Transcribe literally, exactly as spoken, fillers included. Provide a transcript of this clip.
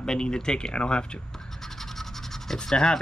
Bending the ticket. I don't have to. It's the habit.